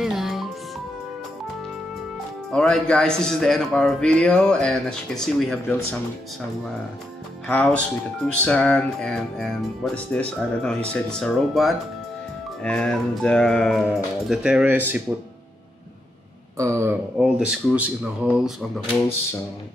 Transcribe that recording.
Nice. Alright guys, this is the end of our video, and as you can see, we have built some house with a Twoson and what is this? I don't know. He said it's a robot, and the terrace, he put all the screws in the holes, on the holes. So.